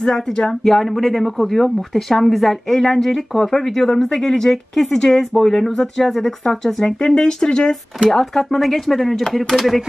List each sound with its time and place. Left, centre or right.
0.0 s speech: centre
0.7 s speech: centre; by 7.7 s left
8.1 s speech: centre